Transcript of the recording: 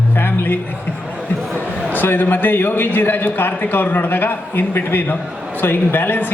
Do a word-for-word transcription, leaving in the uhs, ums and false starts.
Family. So ಇದ್ರ ಮಧ್ಯೆ ಯೋಗಿ ಜಿರಾಜು, ಕಾರ್ತಿಕ್ ಅವ್ರು ನೋಡಿದಾಗ in between. So ಹಿಂಗೆ ಬ್ಯಾಲೆನ್ಸಿಂಗ್.